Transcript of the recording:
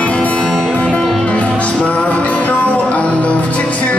Smile, you know I loved you too.